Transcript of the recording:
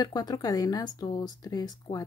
Hacer 4 cadenas, 2, 3, 4.